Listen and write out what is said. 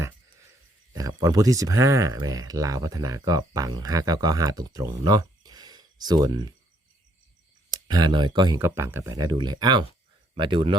นะครับวันพุธที่ 15แหมลาวพัฒนาก็ปัง 5995 ตรงๆเนาะ ส่วน ฮานอยก็เห็นก็ปังกันไปนะดูเลยอ้าว มาดูน